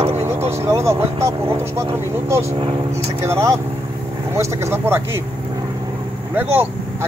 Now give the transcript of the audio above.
Minutos y darle la vuelta por otros 4 minutos y se quedará como este que está por aquí. Luego.